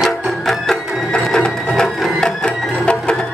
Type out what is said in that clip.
(no speech)